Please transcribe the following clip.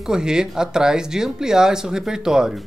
Correr atrás de ampliar seu repertório.